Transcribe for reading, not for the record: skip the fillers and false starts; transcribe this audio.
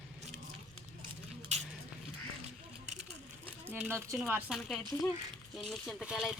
నిన్న వచ్చిన వర్షానికైతే ఎన్ని చింతకాయలు అయితే.